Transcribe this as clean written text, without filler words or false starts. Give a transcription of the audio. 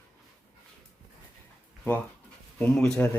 와, 몸무게 재야 돼.